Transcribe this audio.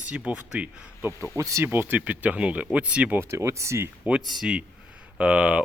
Всі бовти. Тобто оці болти підтягнули, оці болти, оці, оці.